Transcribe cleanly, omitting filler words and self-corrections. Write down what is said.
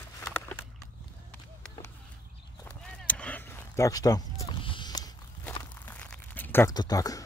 Так что как-то так.